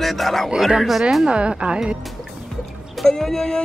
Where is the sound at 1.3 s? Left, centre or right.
Right.